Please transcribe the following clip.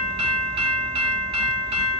(no speech)